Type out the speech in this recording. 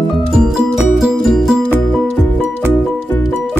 (no speech)